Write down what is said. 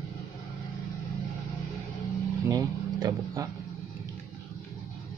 Ini kita buka.